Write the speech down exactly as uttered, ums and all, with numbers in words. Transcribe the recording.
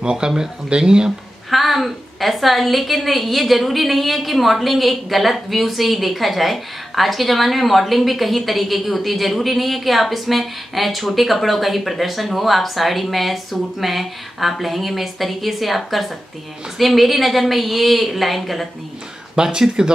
मौका में देंगी आप? हाँ, ऐसा, लेकिन ये ज़रूरी नहीं है कि मॉडलिंग एक गलत व्यू से ही देखा जाए। आज के ज़माने में मॉडलिंग भी कई तरीके की होती है। ज़रूरी नहीं है कि आप इसमें छोटे कपड़ों का ही प्रदर्शन हो, आप साड़ी में, सूट में, आप लहंगे में, इस तरीके से आप कर सकती हैं। इसलिए मेरी नज़र में ये लाइन गलत नहीं है। बातचीत के।